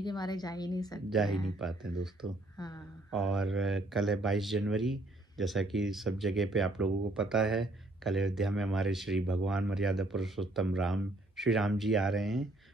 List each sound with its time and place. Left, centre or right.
0.0 s a woman's voice: centre
1.1 s speech: centre
2.5 s speech: centre
3.2 s speech: centre